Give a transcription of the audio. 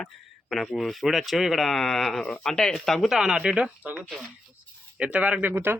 మనకు చూడొచ్చు ఇక్కడ. అంటే తగ్గుతా అన్న అటు ఇటు? తగ్గుతా. ఎంతవరకు తగ్గుతావు?